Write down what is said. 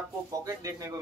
आपको पॉकेट देखने को।